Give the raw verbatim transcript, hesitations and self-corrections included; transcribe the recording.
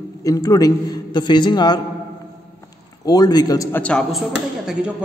Including the phasing out old vehicles. अच्छा, अब उसमें पता क्या था कि जो।